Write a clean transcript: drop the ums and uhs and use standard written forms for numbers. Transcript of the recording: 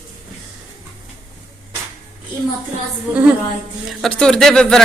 І матрас вибирайте. Артур, де вибирай?